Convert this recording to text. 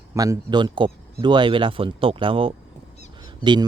มันโดนกบด้วยเวลาฝนตกแล้ว ดิน